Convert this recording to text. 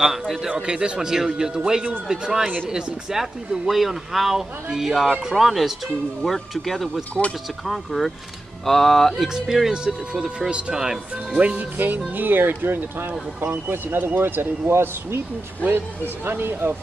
Okay, this one here, the way you will be trying it is exactly the way on how the chronist who worked together with Cortes the Conqueror experienced it for the first time. When he came here during the time of the conquest, in other words, that it was sweetened with this honey of